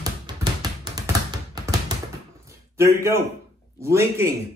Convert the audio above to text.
There you go. Linking.